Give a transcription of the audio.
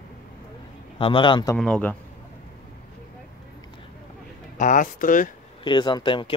Амаранта много. Астры, хризантемки.